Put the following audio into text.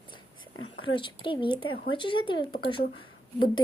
Коротше, привіт. Хочеш, я тобі покажу будинок?